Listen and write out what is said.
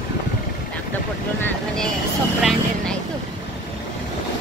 দামটা পড়লো না, মানে সব ব্র্যান্ডের নাই তো।